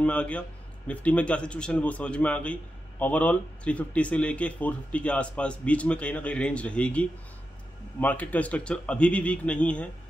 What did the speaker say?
में आ गया। निफ्टी में क्या सिचुएशन वो समझ में आ गई। ओवरऑल 350 से लेके 450 के आसपास बीच में कहीं ना कहीं रेंज रहेगी। मार्केट का स्ट्रक्चर अभी भी वीक नहीं है।